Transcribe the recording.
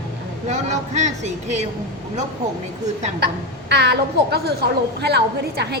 แล้วค่าสี K -6นี่คือต่ำกว่า R -6ก็คือเขาลบให้เราเพื่อที่จะให้